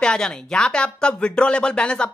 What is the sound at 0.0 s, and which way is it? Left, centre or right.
Speech, centre.